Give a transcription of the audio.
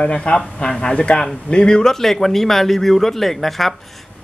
นะครับห่างหายจากการรีวิวรถเหล็กวันนี้มารีวิวรถเหล็กนะครับ